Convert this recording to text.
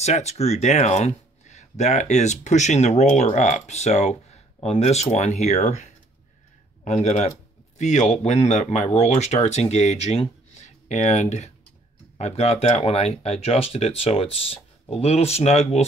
Setscrew down, that is pushing the roller up. So on this one here, I'm going to feel when my roller starts engaging, and I've got that one. I adjusted it so it's a little snug. We'll